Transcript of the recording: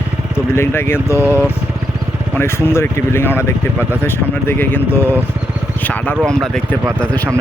তো বিল্ডিংটা কিন্তু অনেক সুন্দর একটি বিল্ডিং আমরা দেখতে পাচ্ছি। সামনের দিকে কিন্তু শাটারও আমরা দেখতে পাচ্ছি। সামনে।